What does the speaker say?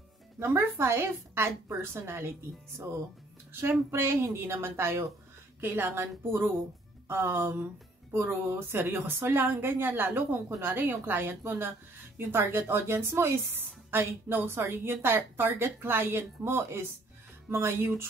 Number 5, add personality. So, syempre, hindi naman tayo kailangan puro seryoso lang, ganyan. Lalo kung kunwari yung client mo na yung target audience mo is, ay, no, sorry, yung target client mo is mga.